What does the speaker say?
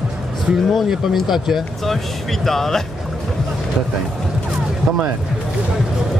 Z filmu nie pamiętacie? Coś świta, ale... Czekaj. Tomek.